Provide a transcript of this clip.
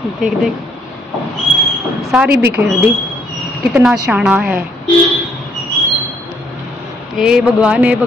देख देख, सारी बिखेर दी, कितना शाना है। ए भगवान, ए।